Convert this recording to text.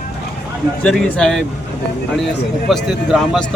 बिज्जरगी साहेब आणि उपस्थित ग्रामस्थ.